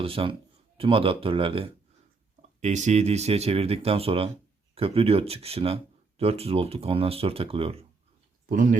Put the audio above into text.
Çalışan tüm adaptörlerde AC'yi DC'ye çevirdikten sonra köprü diyot çıkışına 400 voltluk kondansatör takılıyor. Bunun